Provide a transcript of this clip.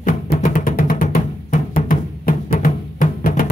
(no speech)